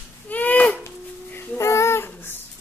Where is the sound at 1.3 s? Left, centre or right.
Left.